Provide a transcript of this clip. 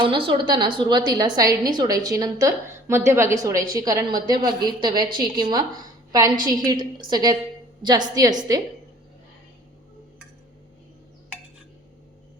घावणं सोडताना सुरुवातीला साईडनी सोडायची, नंतर मध्यभागी सोडायची, कारण मध्यभागी तव्याची किंवा पॅनची हीट सगळ्यात जास्ती असते.